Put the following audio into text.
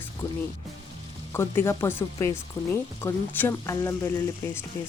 వేసుకుని, కొద్దిగా పసుపు వేసుకుని, కొంచెం అల్లం వెల్లుల్లి పేస్ట్.